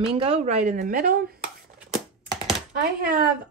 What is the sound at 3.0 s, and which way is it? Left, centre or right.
Speech, right.